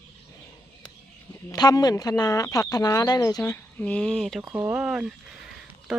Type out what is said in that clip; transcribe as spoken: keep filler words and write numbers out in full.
ทำเหมือนคะน้าผักคะน้าได้เลยใช่ไหมนี่ทุกคน ต้